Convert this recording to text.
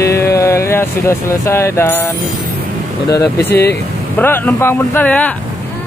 Mobilnya sudah selesai dan udah revisi. Bro, numpang bentar ya.